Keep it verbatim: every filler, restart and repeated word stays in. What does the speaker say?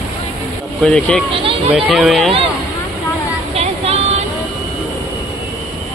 कोई देखिए बैठे हुए हैं।